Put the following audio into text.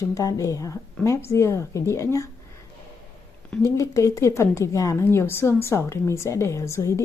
Chúng ta để mép ria ở cái đĩa nhé. Những cái phần thịt gà nó nhiều xương sẩu thì mình sẽ để ở dưới đĩa.